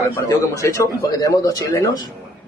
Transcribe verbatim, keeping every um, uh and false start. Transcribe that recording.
El partido que hemos hecho, porque tenemos dos chilenos.